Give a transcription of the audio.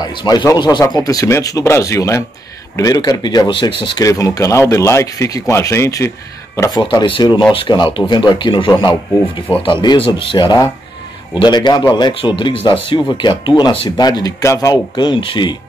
Mas vamos aos acontecimentos do Brasil, né? Primeiro eu quero pedir a você que se inscreva no canal, dê like, fique com a gente para fortalecer o nosso canal. Estou vendo aqui no Jornal Povo de Fortaleza, do Ceará, o delegado Alex Rodrigues da Silva, que atua na cidade de Cavalcante.